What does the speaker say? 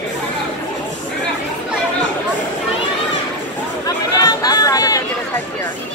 I'd rather go get his headgear.